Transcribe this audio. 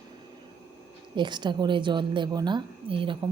Extra করে জল দেব না, এইরকম।